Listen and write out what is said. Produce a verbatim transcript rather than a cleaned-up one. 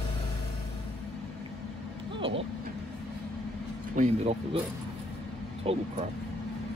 Oh well, cleaned it up a bit. Total crap.